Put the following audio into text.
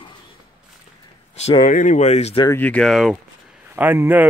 So anyways, there you go. I know.